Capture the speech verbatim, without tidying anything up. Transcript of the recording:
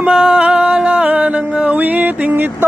Mahala ng awiting ito.